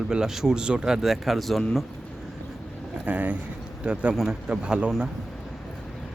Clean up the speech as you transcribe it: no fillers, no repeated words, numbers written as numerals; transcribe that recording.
সকালবেলা সূর্যটা দেখার জন্য। এটা তেমন একটা ভালো না।